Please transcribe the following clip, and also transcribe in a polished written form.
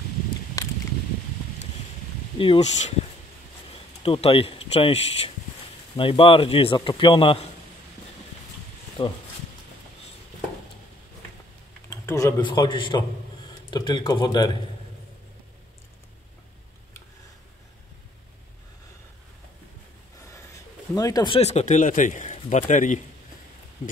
I już tutaj część najbardziej zatopiona. To tu, żeby wchodzić, to tylko wodery. No i to wszystko, tyle tej baterii.